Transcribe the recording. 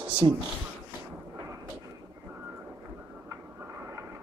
Sì.